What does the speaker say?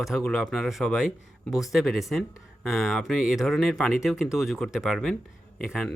কথাগুলো আপনারা সবাই বুঝতে পেরেছেন। আপনি এ ধরনের পানিতেও কিন্তু অজু করতে পারবেন। এখান।